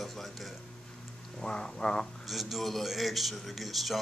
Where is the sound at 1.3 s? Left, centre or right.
Centre.